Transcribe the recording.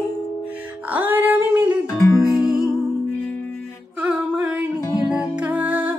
আর আমি মিলে দুই, আমার নীল।